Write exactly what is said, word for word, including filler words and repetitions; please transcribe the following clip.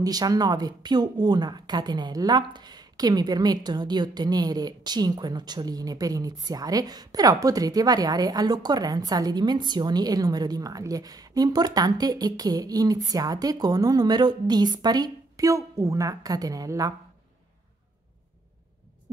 diciannove più una catenella, che mi permettono di ottenere cinque noccioline per iniziare, però potrete variare all'occorrenza le dimensioni e il numero di maglie. L'importante è che iniziate con un numero dispari più una catenella.